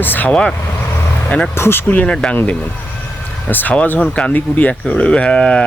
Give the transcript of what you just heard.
ছাওয়াক এনা ঠুস করি এনা ডাং দেবেন। ছাওয়া যখন কান্দি কুড়ি একেবারে।